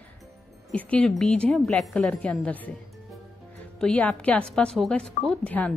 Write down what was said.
इसके जो बीज हैं ब्लैक कलर के अंदर से, तो ये आपके आसपास होगा, इसको ध्यान।